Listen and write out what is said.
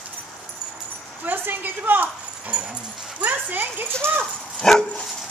Wilson, get your ball. Wilson, get your ball.